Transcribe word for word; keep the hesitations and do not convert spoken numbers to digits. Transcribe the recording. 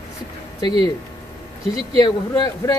저기 뒤집기하고 후라, 후라.